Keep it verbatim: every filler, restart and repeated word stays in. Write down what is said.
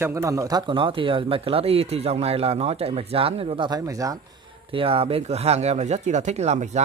Trong cái đoạn nội thất của nó thì mạch Class I thì dòng này là nó chạy mạch dán, chúng ta thấy mạch dán. Thì à, bên cửa hàng em là rất chi là thích làm mạch dán.